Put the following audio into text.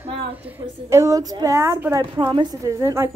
My octopus is It looks bad, but I promise it isn't. Like,